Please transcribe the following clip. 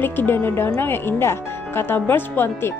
Memiliki danau-danau yang indah, kata Birds Pontip.